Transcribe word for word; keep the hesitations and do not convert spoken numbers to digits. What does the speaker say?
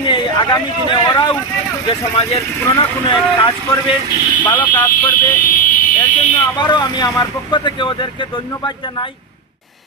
আগামী দিনে ওরাও যে সমাজের কোনো না কোনো এক কাজ করবে, ভালো কাজ করবে, এর জন্য আবারও আমি আমার পক্ষ থেকে ওদেরকে ধন্যবাদ জানাই।